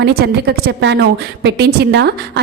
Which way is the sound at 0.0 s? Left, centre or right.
Right.